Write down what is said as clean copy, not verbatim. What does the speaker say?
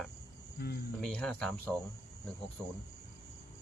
มันมี532160